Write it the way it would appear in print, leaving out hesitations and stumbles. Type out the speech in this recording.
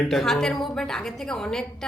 হাতের মুভমেন্ট আগের থেকে অনেকটা।